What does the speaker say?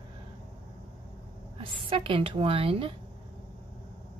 A second one.